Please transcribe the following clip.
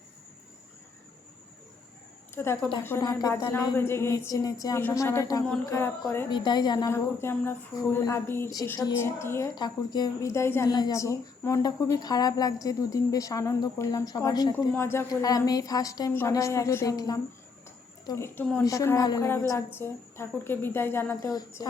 তো দেখো, দেখো ঢাকের তালে বাজনাও বেজে গিয়েছে। নেচে নেচে আমরা এই সময়টা সবাই খুব মন খারাপ করে। বিদায় জানাবো। ঠাকুরকে আমরা ফুল, আবির এসব ছিটিয়ে ঠাকুরকে বিদায় জানাচ্ছি। নিয়ে যাব। মনটা খুবই খারাপ লাগছে, দুদিন বেশ আনন্দ করলাম সবার সাথে, খুব মজা করলাম। আর আমি এই ফার্স্ট টাইম গণেশ পুজো দেখলাম, তো একটু মনটা খারাপ খারাপ লাগছে, ঠাকুরকে বিদায় জানাতে হচ্ছে।